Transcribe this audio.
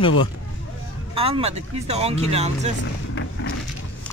Mi bu? Almadık. Biz de 10 kilo alacağız.